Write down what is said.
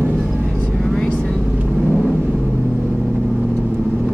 It's racing.